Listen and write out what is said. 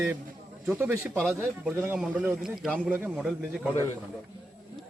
যত বেশি পারা যায় বড়জালেঙ্গা মণ্ডলের অধীনে গ্রামগুলোকে মডেল ভিলেজে কনভার্ট করানো।